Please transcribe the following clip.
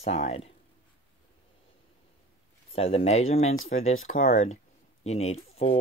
Side. So the measurements for this card, you need 4.